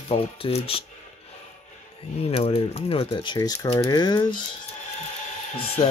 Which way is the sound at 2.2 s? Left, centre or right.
Left.